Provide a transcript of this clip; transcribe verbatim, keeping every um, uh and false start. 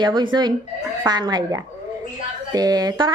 বইছইন পান খাইরা। তে তোর।